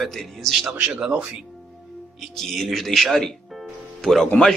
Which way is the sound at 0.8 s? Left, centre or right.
Centre.